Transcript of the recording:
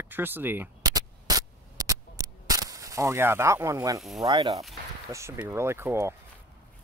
Electricity. Oh yeah, that one went right up. This should be really cool.